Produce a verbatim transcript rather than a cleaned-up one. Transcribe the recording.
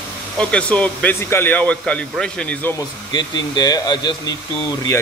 Okay, so basically our calibration is almost getting there. I just need to readjust.